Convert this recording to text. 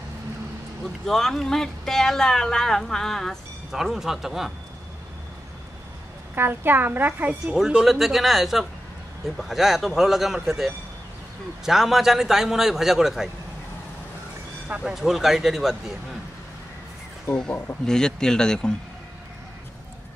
ও জন্মের তেলালা মাছ। দারুণ স্বাদ ঠাকুমা। কালকে আমরা খাইছি ঝোল টোলের থেকে না এসব এই ভাজা এত ভালো লাগে আমার খেতে। যা মাছ আনি তাই মনে হয় ভাজা করে খাই, ঝোল কারি টারি বাদ দিয়ে। লেজের তেলটা দেখুন।